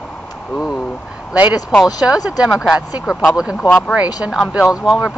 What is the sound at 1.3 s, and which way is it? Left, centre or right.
Speech, centre.